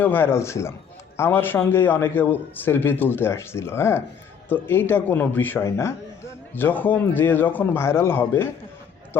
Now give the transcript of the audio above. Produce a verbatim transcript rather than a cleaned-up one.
Viral ছিলাম, আমার সঙ্গেই অনেকে সেলফি তুলতে আসছিল। হ্যাঁ, তো এইটা কোনো বিষয় না, যখন যে যখন ভাইরাল হবে।